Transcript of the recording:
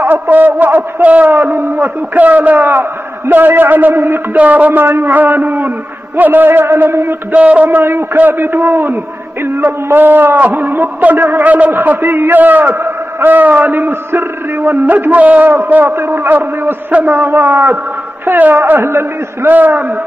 وأطفال وثكالى، لا يعلم مقدار ما يعانون ولا يعلم مقدار ما يكابدون إلا الله المطلع على الخفيات، عالم السر والنجوى، فاطر الأرض والسماوات. فيا أهل الإسلام.